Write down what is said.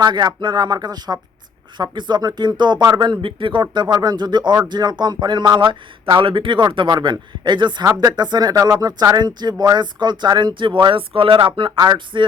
আগে আপনারা আমার কাছে সব কিছু আপনি কিনতেও পারবেন, বিক্রি করতে পারবেন। যদি অরিজিনাল কোম্পানির মাল হয় তাহলে বিক্রি করতে পারবেন। এই যে সাপ দেখতেছেন, এটা হলো আপনার 4 inch voice call. 4 inch voice কলের আপনার আরসি।